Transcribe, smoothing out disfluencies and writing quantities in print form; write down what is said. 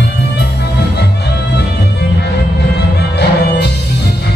(no speech)